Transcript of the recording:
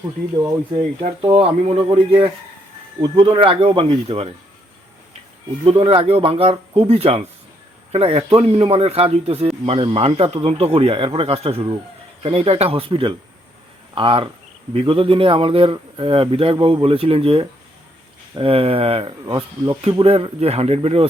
খুঁটি দেওয়া হয়েছে, এটার তো আমি মনে করি যে উদ্বোধনের আগেও ভাঙিয়ে দিতে পারে, উদ্বোধনের আগেও ভাঙার খুবই চান্স। কেন এত নিম্নমানের কাজ হইতেছে, মানে মানটা তদন্ত করিয়া এরপরে কাজটা শুরু হোক। কেন এটা একটা হসপিটাল। আর বিগত দিনে আমাদের বিধায়কবাবু বলেছিলেন যে লক্ষ্মীপুরের যে 100 বেডের।